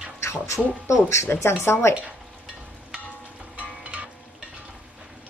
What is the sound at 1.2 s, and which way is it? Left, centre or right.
Speech, left.